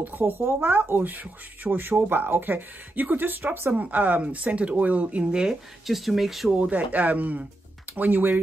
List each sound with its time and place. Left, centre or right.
0.2 s speech: right
3.7 s speech: right
5.9 s speech: centre
6.5 s speech: right